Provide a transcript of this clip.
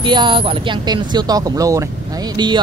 Cái gọi là cái anten siêu to khổng lồ này. Đấy, đi.